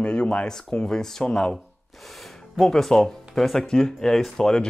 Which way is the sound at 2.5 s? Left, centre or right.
Centre.